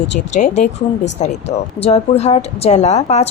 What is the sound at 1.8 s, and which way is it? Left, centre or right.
A woman's voice, left.